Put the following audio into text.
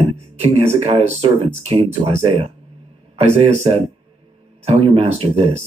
King Hezekiah's servants came to Isaiah. Isaiah said, "Tell your master this.